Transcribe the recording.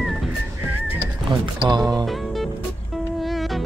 はい、あ。